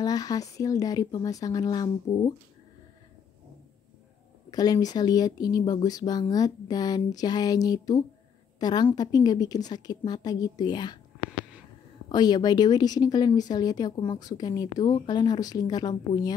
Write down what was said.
Hasil dari pemasangan lampu. Kalian bisa lihat ini bagus banget dan cahayanya itu terang tapi nggak bikin sakit mata gitu ya. Oh iya, by the way di sini kalian bisa lihat ya, aku maksudkan itu kalian harus lingkar lampunya.